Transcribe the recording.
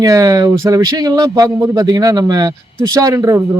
ஒரு சில விஷயங்கள்லாம் பார்க்கும்போது பார்த்தீங்கன்னா, நம்ம துஷார்ன்ற ஒருத்தர்.